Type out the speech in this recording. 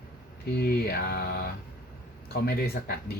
ที่ เขาไม่ได้สกัดดี